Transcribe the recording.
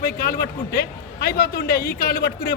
పోయి కాలు పట్టుకుంటే అయిపోతుండే. ఈ కాలు పట్టుకునే.